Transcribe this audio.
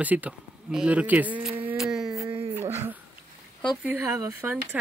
Besito. Little kiss. Hope you have a fun time.